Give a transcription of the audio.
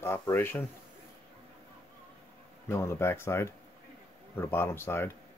Operation. Milling the back side, or the bottom side.